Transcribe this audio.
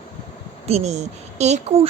তিনি 21।